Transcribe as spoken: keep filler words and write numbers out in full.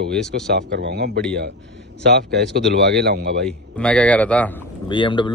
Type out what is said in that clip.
हो गई, इसको साफ करवाऊंगा बढ़िया, साफ क्या इसको धुलवा के लाऊंगा भाई। मैं क्या कह रहा था, बी एम डब्ल्यू।